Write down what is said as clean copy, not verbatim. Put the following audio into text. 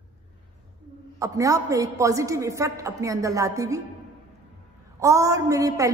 अपने आप में एक पॉजिटिव इफेक्ट अपने अंदर लाती हुई और मेरे।